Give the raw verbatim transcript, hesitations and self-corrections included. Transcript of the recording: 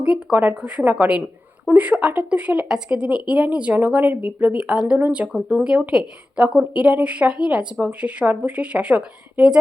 স্থগিত করার ঘোষণা করেন। উনিশশো আটাত্তর সালে আজকের দিনে ইরানি জনগণের বিপ্লবী আন্দোলন যখন তুঙ্গে ওঠে, তখন ইরানের শাহী রাজবংশের সর্বশেষ শাসক রেজা।